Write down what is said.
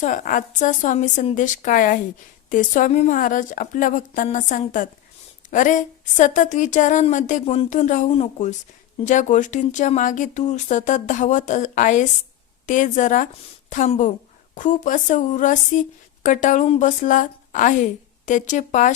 आजचा स्वामी संदेश काय आहे ते स्वामी महाराज आपल्या भक्तांना सांगतात. अरे, सतत विचारांमध्ये गुंतून राहू नकोस. ज्या गोष्टींच्या मागे तू सतत धावत आहेस ते जरा थांबव. खूप असं उराशी कटाळून बसला आहे. त्याचे पाश.